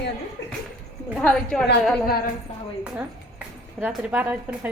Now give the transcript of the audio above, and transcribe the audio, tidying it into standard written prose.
घालायची वाट. रात्री 12 वाजता हवंय. हा? रात्री 12 वाजेपर्यंत.